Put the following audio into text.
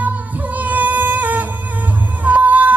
พี่ มอ